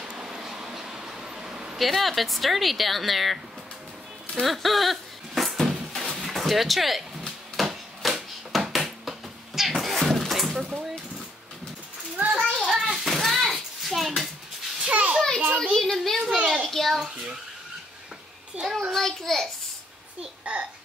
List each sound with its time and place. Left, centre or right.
0.1 s a sound: centre
1.8 s speech: centre
4.4 s a sound: centre
12.5 s a sound: centre
14.8 s children playing: right
15.4 s a child's voice: centre
15.7 s speech: centre
18.6 s speech: centre
20.2 s speech: centre